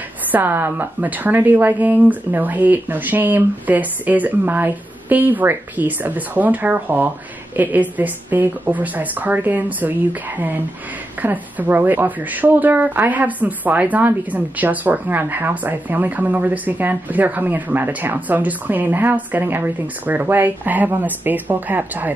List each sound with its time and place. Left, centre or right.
0.3 s speech: right